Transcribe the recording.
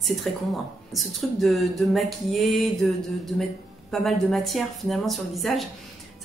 C'est très con, hein. Ce truc de maquiller, de mettre pas mal de matière finalement sur le visage,